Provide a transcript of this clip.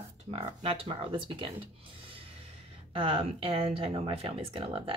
Tomorrow, not tomorrow, this weekend. And I know my family's gonna love that.